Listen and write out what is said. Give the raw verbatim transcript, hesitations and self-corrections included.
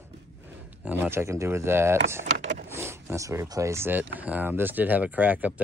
Not much I can do with that unless we replace it. Um, this did have a crack up there.